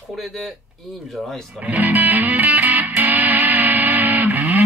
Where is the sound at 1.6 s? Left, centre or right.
Right.